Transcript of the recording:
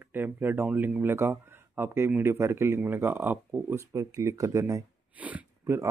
Template download link मिलेगा, आपके एक मीडिया फायर के लिंक मिलेगा, आपको उस पर क्लिक कर देना है। फिर।